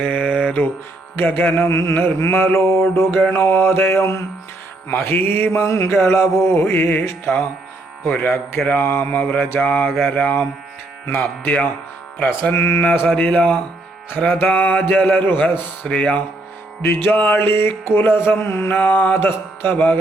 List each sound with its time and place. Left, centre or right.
0.0 s mantra: left
1.1 s speech: left
1.6 s mantra: left
2.3 s mantra: left
5.1 s speech: left
5.5 s a sound: left
6.0 s mantra: left
8.1 s speech: left
12.8 s speech: left
16.8 s mantra: left
18.8 s speech: left